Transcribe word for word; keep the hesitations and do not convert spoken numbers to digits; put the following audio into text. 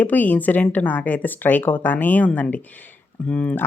ఈ ఇన్సిడెంట్ నాకైతే స్ట్రైక్ అవుతానే ఉందండి. హ్మ్.